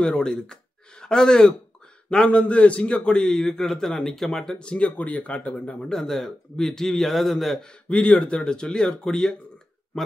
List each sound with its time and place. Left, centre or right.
0.0 s speech: centre
5.9 s a man's voice: centre
7.9 s speech: left